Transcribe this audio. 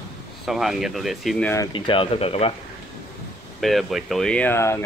Shop hàng Nhật Nội địa xin kính chào tất cả các bác. Bây giờ buổi tối.